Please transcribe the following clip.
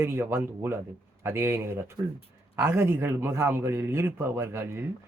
தெரிய வந்துள்ளது. அதே நேரத்தில் அகதிகள் முகாம்களில் இருப்பவர்களில்